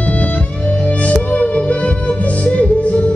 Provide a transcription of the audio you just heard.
Sorry about the season.